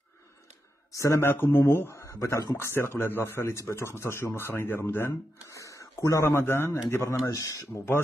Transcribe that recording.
السلام معكم مومو، بغيت نعاود لكم قصتي قبل هاد l'affaire اللي تبعتو 15 يوم الآخرين ديال رمضان. كل رمضان عندي برنامج مباشر.